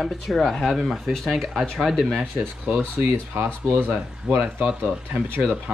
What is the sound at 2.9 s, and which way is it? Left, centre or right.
Speech, right.